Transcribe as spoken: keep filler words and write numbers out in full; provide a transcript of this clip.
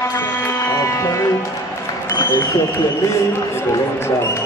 Half time, Ethiopia nil and Rwanda.